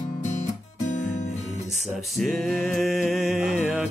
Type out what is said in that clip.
И со всей.